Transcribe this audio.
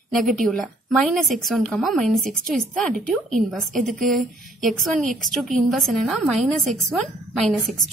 நெகட்டிவ்ல minus x1 comma minus x2 is the additive inverse. எதுக்கு? X1 X2க்கு inverse என்னன்னா minus x1 minus x2.